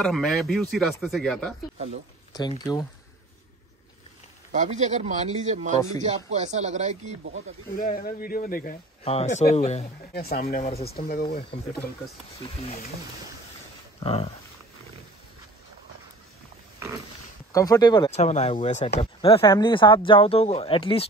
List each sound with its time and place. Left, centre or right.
0.0 s speech: centre
2.3 s speech: centre
4.5 s speech: right
7.7 s speech: left
13.9 s speech: centre
17.5 s speech: centre